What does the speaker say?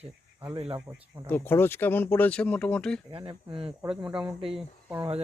ভালোই লাভ হচ্ছে মোটামুটি। তো খরচ কেমন পড়েছে মোটামুটি? এখানে খরচ মোটামুটি 15,000।